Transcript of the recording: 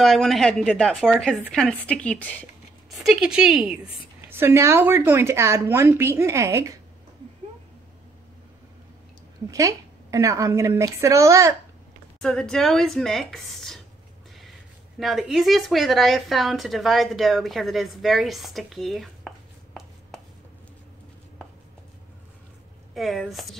I went ahead and did that for her because it's kind of sticky cheese. So now we're going to add 1 beaten egg. Okay, and now I'm gonna mix it all up. So the dough is mixed. Now the easiest way that I have found to divide the dough, because it is very sticky, is